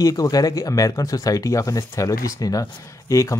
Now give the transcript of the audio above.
एक वो कह रहा है कि American society of anaesthesiologist ने ना एक।